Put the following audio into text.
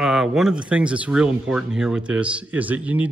One of the things that's real important here with this is that you need